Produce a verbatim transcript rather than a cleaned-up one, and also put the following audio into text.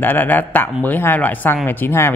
Đã, đã, đã tạo mới hai loại xăng là chín hai.